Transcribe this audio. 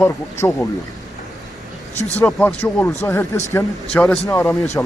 Park çok oluyor. Çift sıra park çok olursa herkes kendi çaresini aramaya çalışıyor.